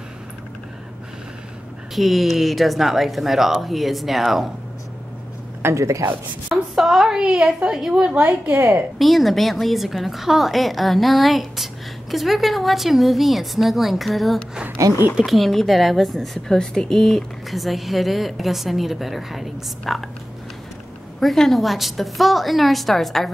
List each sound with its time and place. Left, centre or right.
2.0 s a woman's voice: centre
5.6 s speech: right
6.5 s child singing: centre
8.9 s a woman's voice: centre
14.8 s speech: right
15.2 s a woman's voice: centre
16.4 s a woman's voice: centre
21.2 s a woman's voice: centre